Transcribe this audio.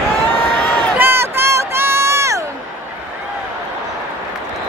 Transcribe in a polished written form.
Go, go, go!